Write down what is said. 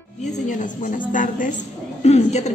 Bien, señoras, buenas tardes. Ya.